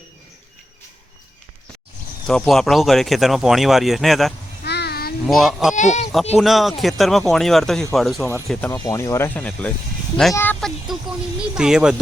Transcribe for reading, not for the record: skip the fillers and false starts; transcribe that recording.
તો અપુ, આપણે શું કરીએ? ખેતરમાં પાણી વારીએ ને અત્યારે. હું અપુના ખેતરમાં પાણી વારતા શીખવાડું છું. અમારા ખેતરમાં પાણી વારે છે ને એટલે નહીં. આ બધું પોણી. તે એ બધું.